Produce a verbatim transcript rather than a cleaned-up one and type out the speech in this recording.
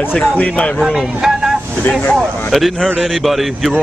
I said clean my room. I didn't hurt anybody. You're wrong.